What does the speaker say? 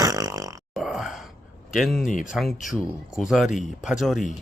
깻잎, 상추, 고사리, 파절이.